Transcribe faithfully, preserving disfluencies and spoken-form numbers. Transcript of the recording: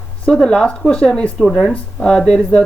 So the last question is, students, there is the.